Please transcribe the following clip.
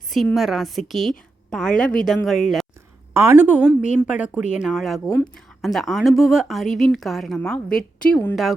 சிம்ம ராசிக்கு பல விதங்களில் அனுபவம் மேம்படக்கூடிய நாளாகவும் அந்த அனுபவ அறிவின் காரணமாக வெற்றி உண்டாகும்.